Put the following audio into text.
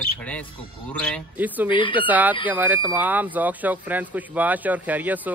खड़े हैं, इसको घूर रहे हैं। इस उम्मीद के साथ कि हमारे तमाम ज़ौक शौक फ्रेंड्स खुशबाश और खैरियत।